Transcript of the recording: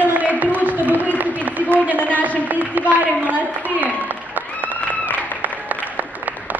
Труд, чтобы выступить сегодня на нашем фестивале. Молодцы!